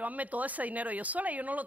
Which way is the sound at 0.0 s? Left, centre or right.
Right.